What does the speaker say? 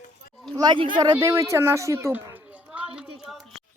Владік зараз дивиться наш Ютуб.